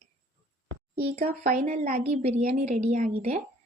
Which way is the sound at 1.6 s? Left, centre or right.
Right.